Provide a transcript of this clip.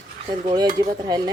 त्यात गोळे अजिबात राहिले नाही.